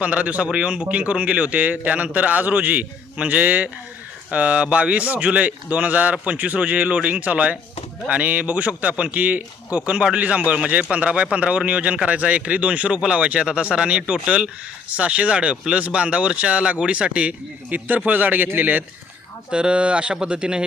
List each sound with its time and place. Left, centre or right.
0.0 s speech: centre
19.5 s speech: centre